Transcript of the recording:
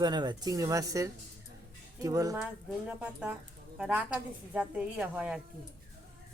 বানাবে চিংড়ি মাছের কি বল? মাছ, ধনিয়া পাতা আর আটা দিছি যাতে ইয়ে হয় আর কি।